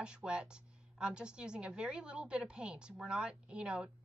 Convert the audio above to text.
Wet. I'm just using a very little bit of paint. We're not, you know,